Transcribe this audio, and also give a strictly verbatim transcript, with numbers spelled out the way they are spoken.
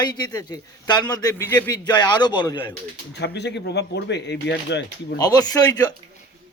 জিতেছে, তার মধ্যে বিজেপির জয় আরও বড় জয় হয়েছে। ছাব্বিশে কি প্রভাব পড়বে এই বিহার জয়, কি বলবেন? অবশ্যই।